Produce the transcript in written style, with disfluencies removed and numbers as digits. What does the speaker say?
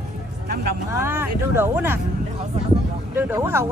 5 đồng. À, đu đủ nè. Đu đủ hầu.